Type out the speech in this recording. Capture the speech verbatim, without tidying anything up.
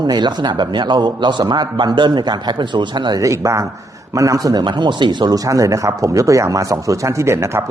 ในลักษณะแบบนี้เราเราสามารถ bundle ในการแพ็คเป็น solution อะไรได้อีกบ้าง มันนำเสนอมาทั้งหมด สี่ solution เลยนะครับ ผมยกตัวอย่างมา สอง solution ที่เด่นนะครับ